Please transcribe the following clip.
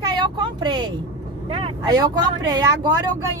Aí eu comprei. Aí eu comprei. Agora eu ganhei.